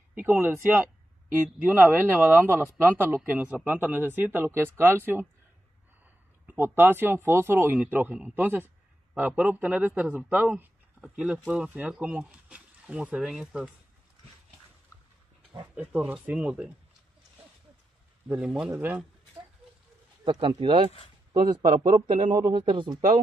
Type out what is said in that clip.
Y como les decía, y de una vez le va dando a las plantas lo que nuestra planta necesita, lo que es calcio, potasio, fósforo y nitrógeno. Entonces, para poder obtener este resultado, aquí les puedo enseñar cómo se ven estos racimos de limones, vean esta cantidad. Entonces, para poder obtener nosotros este resultado,